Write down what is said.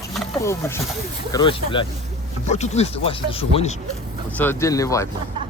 Короче, блядь. Ебать, тут листя, Вася, ти що, гониш? Це отдельный вайб, нахуй.